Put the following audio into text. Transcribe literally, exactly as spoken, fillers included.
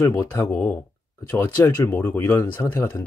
못하고, 그쵸? 어찌할 줄 모르고 이런 상태가 된다.